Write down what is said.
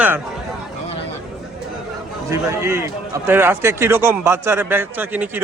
জি ভাই, এই আপনার আজকে কিরকম বাচ্চার বেচা কিনি কি?